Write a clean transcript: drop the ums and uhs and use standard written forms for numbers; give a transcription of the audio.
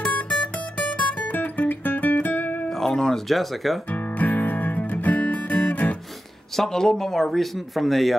All known as Jessica. Something a little bit more recent from the